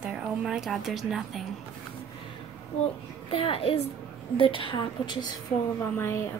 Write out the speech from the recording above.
There, oh my god, there's nothing. Well, that is the top, which is full of all my